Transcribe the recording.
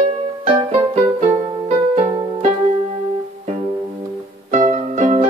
(no speech)